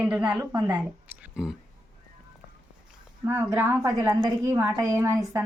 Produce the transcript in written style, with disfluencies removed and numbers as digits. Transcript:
రుణాలు పొందాలి. మా గ్రామ ప్రజలందరికీ మాట ఏమని ఇస్తాను.